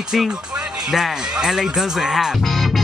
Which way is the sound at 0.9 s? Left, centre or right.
Centre.